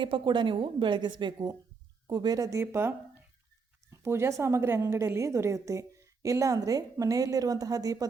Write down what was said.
ದೀಪ ಕೂಡ ನೀವು ಬೆಳಗಿಸಬೇಕು. ಕುಬೇರ ದೀಪ ಪೂಜಾ ಸಾಮಗ್ರಿ ಅಂಗಡಿಯಲ್ಲಿ ದೊರೆಯುತ್ತೆ. ಇಲ್ಲ ಅಂದರೆ ಮನೆಯಲ್ಲಿರುವಂತಹ ದೀಪ.